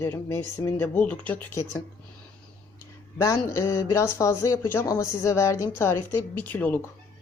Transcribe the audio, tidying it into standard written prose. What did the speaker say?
Mevsiminde buldukça tüketin. Ben biraz fazla yapacağım ama size verdiğim tarifte 1 kiloluk.